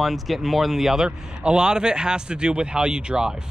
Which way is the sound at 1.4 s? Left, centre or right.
Right.